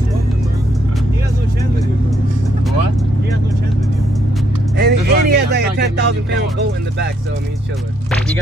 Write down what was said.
He has no chance with you, bro. What? He has no chance with you. And he has like a 10,000 pound boat in the back, so I mean, he's chilling.